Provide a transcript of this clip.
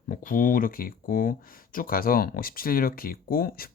뭐 9 이렇게 있고 쭉 가서 뭐 17 이렇게 있고.